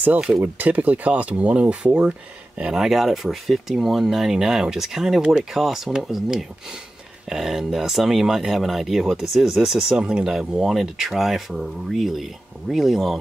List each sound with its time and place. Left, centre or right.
0.4 s speech: right
2.6 s speech: centre